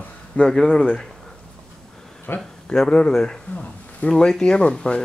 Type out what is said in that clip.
No, get it out of there. What? Grab it out of there. No. I'm going to light the end on fire.